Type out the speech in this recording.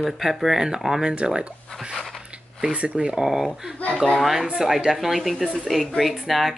With pepper, and the almonds are like basically all gone. So I definitely think this is a great snack.